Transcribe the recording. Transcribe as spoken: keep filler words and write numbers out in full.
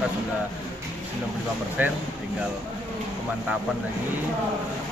Sudah sembilan puluh lima persen, tinggal pemantapan lagi.